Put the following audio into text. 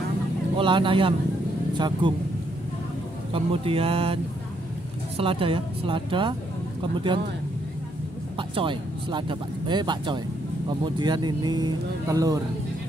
Olahan ayam, jagung, kemudian selada ya, selada, kemudian pakcoy, selada pakcoy. Kemudian ini telur.